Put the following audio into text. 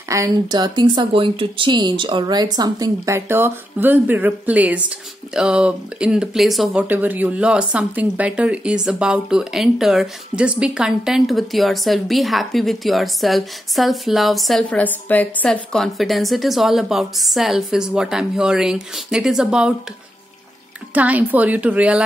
And things are going to change, all right? Something better will be replaced in the place of whatever you lost. Something better is about to enter. Just be content with yourself, be happy with yourself. Self-love, self-respect, self-confidence. It is all about self is what I'm hearing. It is about time for you to realize.